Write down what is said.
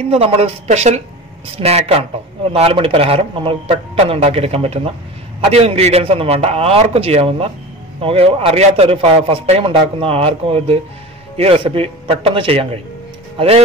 ഇന്ന് നമ്മൾ സ്പെഷ്യൽ സ്നാക്കാണ് കേട്ടോ. 4 മണി പലഹാരം നമ്മൾ പെട്ടെന്ന് ഉണ്ടാക്കിയെടുക്കാൻ പറ്റുന്ന, അധികം ഇൻഗ്രീഡിയൻസ് ഒന്നും വേണ്ട, ആർക്കും ചെയ്യാവുന്ന, നമുക്ക് അറിയാത്ത ഒരു ഫസ്റ്റ് ടൈം ഉണ്ടാക്കുന്ന ആർക്കും ഈ റെസിപ്പി പെട്ടെന്ന് ചെയ്യാൻ കഴിയും. അതേ.